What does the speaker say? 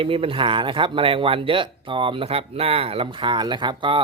มีปัญหานะครับแมลงวันเยอะตอมนะครับหน้ารำคาญนะครับ ก็